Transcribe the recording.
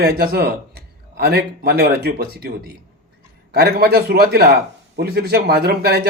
यांच्यासह अनेक मान्यवरांची उपस्थिती होती. कार्यक्रमाच्या सुरुवातीला पोलीस निरीक्षक मांजरमकर यांच्या.